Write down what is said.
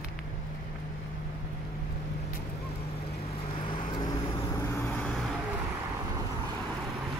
(no speech)